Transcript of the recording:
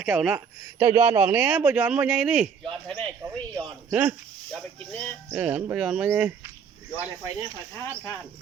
เจ้าเนาะเจ้าย้อนออกแหน่บ่ย้อนบ่ใหญ่นี่ ย้อนให้แม่เขาไม่ย้อน ฮะ ย้อนไปกินเนี่ย เออมันบ่ย้อนบ่ใหญ่ ย้อนให้ไฟเนี่ยไฟคาดคาด